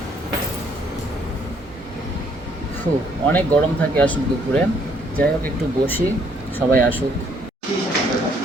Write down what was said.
অনেক গরম থাকে আসলে দুপুরে। যাই হোক, একটু বসি, সবাই আসুক।